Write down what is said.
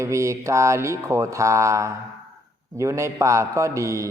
วีกาลิโคธา อยู่ในป่าก็ดี